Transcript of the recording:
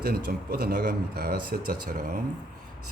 때는 좀 뻗어나갑니다. 쇠자처럼.